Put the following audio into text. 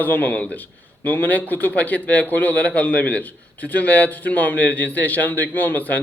Az olmamalıdır. Numune kutu, paket veya koli olarak alınabilir. Tütün veya tütün mamulleri cinsi eşyanın dökme olması.